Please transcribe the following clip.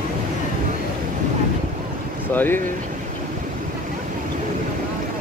Ça y est.